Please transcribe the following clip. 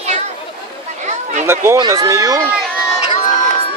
На кого? На змію?